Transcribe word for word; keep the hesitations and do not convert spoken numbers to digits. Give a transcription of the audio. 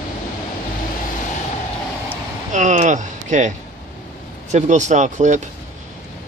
Uh, okay. Typical style clip.